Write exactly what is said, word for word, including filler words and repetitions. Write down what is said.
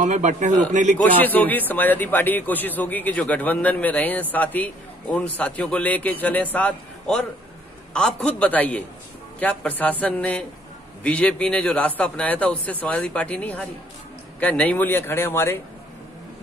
में बंटने से रोकने के लिए कोशिश होगी, समाजवादी पार्टी की कोशिश होगी कि जो गठबंधन में रहे हैं साथी, उन साथियों को लेके चले साथ। और आप खुद बताइए, क्या प्रशासन ने, बीजेपी ने जो रास्ता अपनाया था उससे समाजवादी पार्टी नहीं हारी? क्या नई मूलियां खड़े हमारे?